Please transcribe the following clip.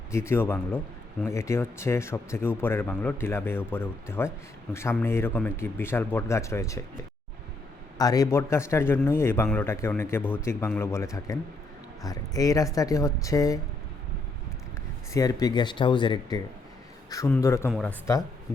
দ্বিতীয় বাংলো এবং এটি হচ্ছে সবথেকে উপরের বাংলো, টিলা বেয়ে উপরে উঠতে হয় এবং সামনে এরকম একটি বিশাল বটগাছ রয়েছে। আর এই বটগাছটার জন্যই এই বাংলোটাকে অনেকে ভৌতিক বাংলো বলে থাকেন। আর এই রাস্তাটি হচ্ছে সিআরপি গেস্ট হাউসের একটি সুন্দরতম রাস্তা।